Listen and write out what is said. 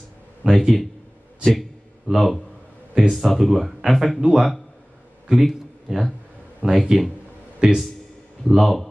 Naikin, cek, low, tes 1 2. Efek 2, klik ya, naikin, tes, low.